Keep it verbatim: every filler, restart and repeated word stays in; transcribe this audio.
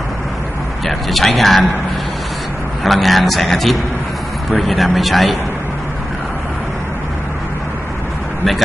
อยากจะใช้งาน พลังงานแสงอาทิตย์ เพื่อจะนำไปใช้ ใน